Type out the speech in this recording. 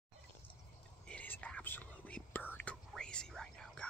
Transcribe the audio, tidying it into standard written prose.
It is absolutely bird crazy right now, guys.